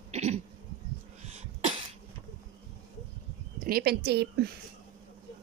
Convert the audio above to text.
ตัวนี้เป็นจีบ